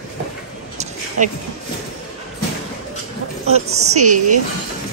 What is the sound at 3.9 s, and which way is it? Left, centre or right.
Speech, right.